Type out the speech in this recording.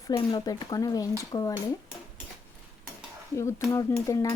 ఫ్లేమ్లో పెట్టుకొని వేయించుకోవాలి. ఈ ఉత్తి నోటిని తినడానికి.